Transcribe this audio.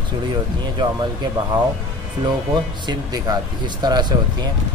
जुड़ी होती हैं जो अमल के बहाव, फ्लो को सिम्त दिखाती, इस तरह से होती हैं।